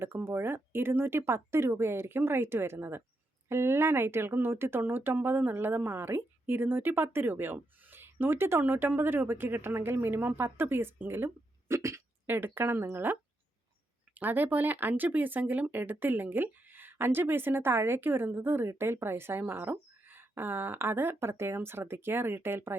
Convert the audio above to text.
എടുക്കുമ്പോൾ 210 രൂപയായിരിക്കും റേറ്റ് വരുന്നത്. എല്ലാ നൈറ്റുകൾക്കും 199 എന്നുള്ളത് മാറി 210 രൂപയാവും. 199 രൂപയ്ക്ക് കിട്ടണമെങ്കിൽ മിനിമം 10 പീസെങ്കിലും എടുക്കണം നിങ്ങൾ. അതേപോലെ 5 പീസെങ്കിലും എടുത്തില്ലെങ്കിൽ 5 പീസിന് താഴേക്ക് വരുന്നത് റീറ്റെയിൽ പ്രൈസായി മാറും. അത് പ്രത്യേകം ശ്രദ്ധിക്കുക. റീറ്റെയിൽ.